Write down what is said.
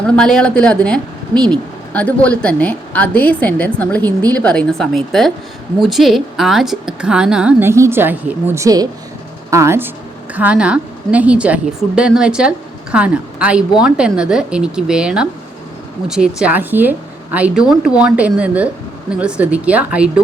നമ്മൾ മലയാളത്തിൽ അതിനെ മീനിങ്. അതുപോലെ തന്നെ അതേ സെൻറ്റൻസ് നമ്മൾ ഹിന്ദിയിൽ പറയുന്ന സമയത്ത് മുझे ആജ് ഖാന നഹി ചാഹിയേ, മുझे ആജ് ഖാന നഹി ചാഹിയേ. ഫുഡ് എന്ന് വെച്ചാൽ ഖാന. I want എന്നത് എനിക്ക് വേണം, മുझे ചാഹിയേ. I don't want എന്നത് നിങ്ങൾ ശ്രദ്ധിക്കുക. ഐ